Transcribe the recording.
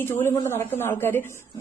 ചൂലും കൊണ്ട് നടക്കുന്ന ആൾക്കാർ.